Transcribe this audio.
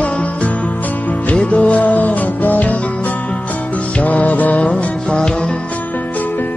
Redo andaro sobon paro.